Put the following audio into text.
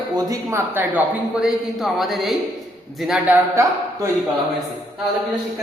অধিক মাত্রায় ডপিং করেই কিন্তু আমাদের এই জেনার ডায়োডটা তৈরি করা হয়েছে। তাহলে প্রিয়।